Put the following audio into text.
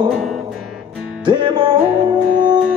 でも。